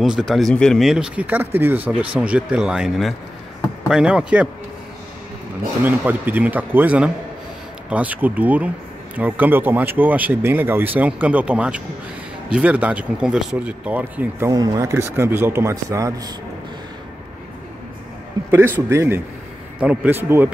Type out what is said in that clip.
Alguns detalhes em vermelhos que caracterizam essa versão GT Line, né? O painel aqui é... A gente também não pode pedir muita coisa, né? Plástico duro. O câmbio automático eu achei bem legal. Isso é um câmbio automático de verdade, com conversor de torque, então não é aqueles câmbios automatizados. O preço dele tá no preço do Up.